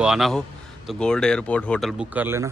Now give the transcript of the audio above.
आना हो तो gold airport hotel book कर लेना।